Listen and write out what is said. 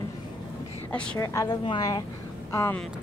A shirt out of my